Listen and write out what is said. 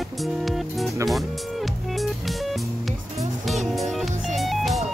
In the morning? There's mostly noodles and pho.